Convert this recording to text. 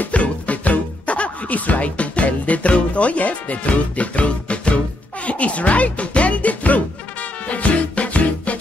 Truth, the truth. It's right to tell the truth. Oh yes, the truth, the truth, the truth. It's right to tell the truth. The truth, the truth, the